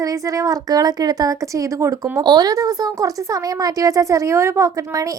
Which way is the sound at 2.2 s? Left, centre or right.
Right.